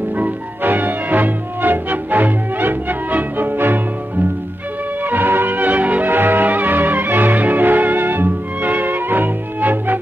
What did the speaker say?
(no speech)